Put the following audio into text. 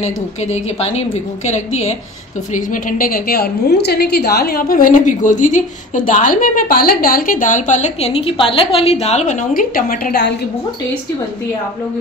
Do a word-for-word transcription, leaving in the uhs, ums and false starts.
मैंने धो के देखिए पानी में भिगो के रख दी है, तो फ्रिज में ठंडे करके। और मूंग चने की दाल यहाँ पे मैंने भिगो दी थी, तो दाल में मैं पालक डाल के दाल पालक यानी कि पालक वाली दाल बनाऊंगी, टमाटर डाल के, बहुत टेस्टी बनती है। आप लोग।